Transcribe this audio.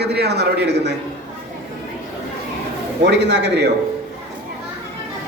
ആർക്കെതിരെയാണ് നടപടി എടുക്കുന്നത്? ഓടിക്കുന്ന ആൾക്കെതിരെയോ?